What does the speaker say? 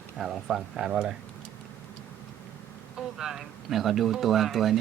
ลองฟังอ่านว่าอะไร Although. ไหนขอดูตัว